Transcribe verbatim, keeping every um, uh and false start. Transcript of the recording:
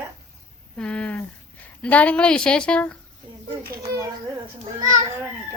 ഉം. എന്താണ് നിങ്ങളെ വിശേഷം? എന്ത് വിശേഷം മോളെ? ഒരു ദിവസം കഴിഞ്ഞ്.